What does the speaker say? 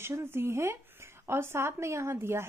दी हैं और साथ में यहाँ दिया है।